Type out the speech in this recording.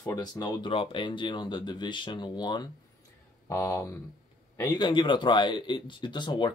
For the Snowdrop engine on the Division 1. And you can give it a try. It doesn't work.